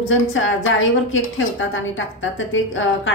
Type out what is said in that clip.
जण जाळीवर केक ठेवतात आणि टाकतात, तर ते.